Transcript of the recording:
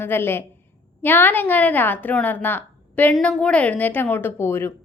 അതല്ലേ, ഞാനെങ്ങനെ രാത്രി ഉണർന്ന പെണ്ണും കൂടെ എഴുന്നേറ്റ് അങ്ങോട്ട് പോരും.